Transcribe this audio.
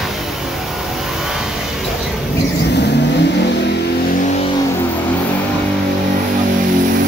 (no speech)